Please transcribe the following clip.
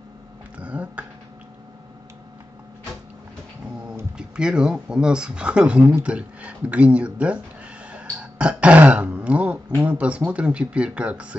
Так. Теперь он у нас внутрь гнет, да? Ну, мы посмотрим теперь, как с